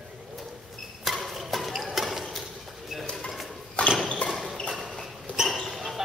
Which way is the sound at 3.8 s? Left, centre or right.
Left.